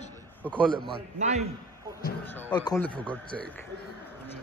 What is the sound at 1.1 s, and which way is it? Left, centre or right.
Speech, right.